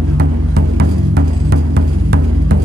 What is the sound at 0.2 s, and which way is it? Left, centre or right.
Music, right.